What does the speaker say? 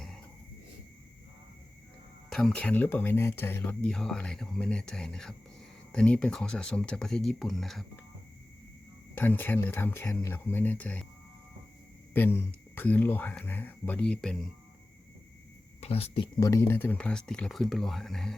ทำแคนหรือเปล่าไม่แน่ใจรถยี่ห้ออะไรนะผมไม่แน่ใจนะครับ แต่นี่เป็นของสะสมจากประเทศญี่ปุ่นนะครับ ทันแคนหรือทำแคนนี่แหละผมไม่แน่ใจ เป็นพื้นโลหะนะ body เป็น พลาสติก body น่าจะเป็นพลาสติกและพื้นเป็นโลหะนะฮะ